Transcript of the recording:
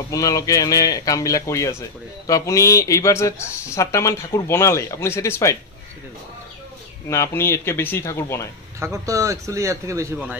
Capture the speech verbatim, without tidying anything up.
আপোনালোকে এনে কামবিলাক কৰি আছে। তো আপুনি এইবাৰ যে সাতটামান ঠাকুৰ বনালে, আপুনি ছেটিছফাইড না আপুনি এতকে বেছি ঠাকুৰ বনায়? ঠাকুর তো অ্যাকচুয়ালি এর থেকে বেশি বানায়।